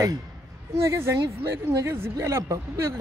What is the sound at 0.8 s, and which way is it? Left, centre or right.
Speech, right.